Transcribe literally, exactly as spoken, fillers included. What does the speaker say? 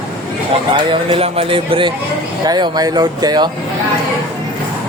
Ayaw nilang malibre. Kayo, may load kayo?